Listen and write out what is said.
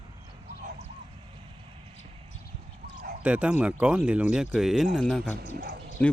แต่ถ้าเมื่อก่อนที่ลุงเดียเคยเห็นนั่นนะครับ